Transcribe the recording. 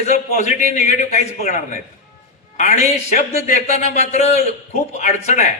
Positive negative काहीच बघणार नाहीत आणि शब्द देताना मात्र खूप अडचण आहे.